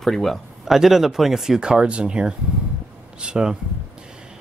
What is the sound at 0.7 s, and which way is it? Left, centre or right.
Speech, centre.